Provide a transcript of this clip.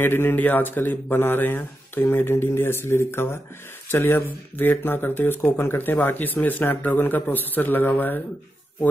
Made in India आजकल ये बना रहे हैं, तो ये मेड इन इंडिया इसलिए लिखा हुआ है। चलिए अब वेट ना करते हुए इसको ओपन करते हैं। बाकी इसमें स्नैपड्रैगन का प्रोसेसर लगा हुआ है।